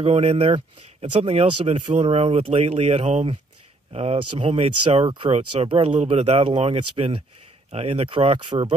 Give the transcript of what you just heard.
Going in there. And something else I've been fooling around with lately at home, some homemade sauerkraut. So I brought a little bit of that along. It's been in the crock for about